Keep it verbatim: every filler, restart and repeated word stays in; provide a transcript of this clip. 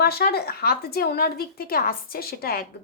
ভালোবাসার হাত যে ওনার দিক থেকে আসছে সেটা এক।